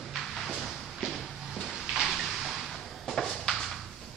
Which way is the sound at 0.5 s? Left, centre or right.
Centre.